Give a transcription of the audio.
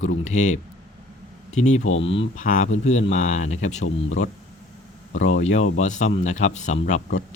กรุงเทพ ที่นี่ผมพาเพื่อนๆมานะครับชมรถ Royal Blossom นะครับสำหรับรถ